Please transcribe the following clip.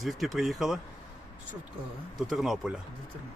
Звідки приїхали? З Чорткова. До Тернополя. До Тернополя.